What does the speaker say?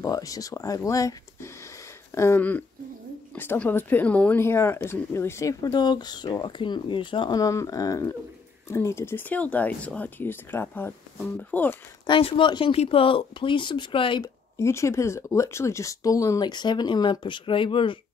But it's just what I had left. Stuff I was putting in my own hair isn't really safe for dogs, so I couldn't use that on him, and I needed his tail dyed, so I had to use the crap I had done before. Thanks for watching, people. Please subscribe. YouTube has literally just stolen like 70 of my subscribers.